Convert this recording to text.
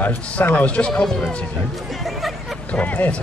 Sam, I was just complimenting you. Come on, pay attention.